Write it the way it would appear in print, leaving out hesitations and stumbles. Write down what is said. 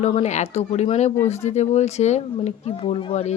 মানে এত পরিমাণে পোজ দিতে বলছে, মানে কি বলবো আর।